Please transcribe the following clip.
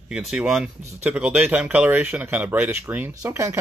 You can see one. This is a typical daytime coloration, a kind of brightish green. Some kind